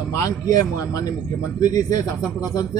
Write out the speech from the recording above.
मांग की है माननीय मुख्यमंत्री जी से, शासन प्रशासन से।